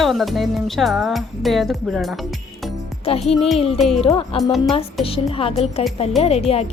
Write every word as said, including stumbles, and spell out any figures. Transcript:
ಒಂದು ಹದಿನೈದು ನಿಮಿಷ ಬೇಯೋದಕ್ಕೆ ಬಿಡೋಣ. ಕಹಿನೇ ಇಲ್ಲದೆ ಇರೋ ಅಮ್ಮಮ್ಮ ಸ್ಪೆಷಲ್ ಹಾಗಲಕಾಯಿ ಪಲ್ಯ ರೆಡಿ ಆಗಿದೆ.